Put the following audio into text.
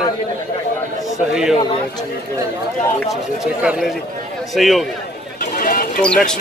सही हो गया, ठीक हो गया। ये चीज़ें चेक कर लें जी, सही हो गया। तो नेक्स्ट।